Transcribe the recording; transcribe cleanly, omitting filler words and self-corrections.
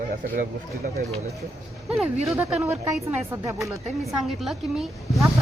या सगळ्या गोष्टीला काही बोलायचं? नाही, विरोधकांवर काहीच नाही सध्या बोलत आहे. मी सांगितलं की मी ह्या.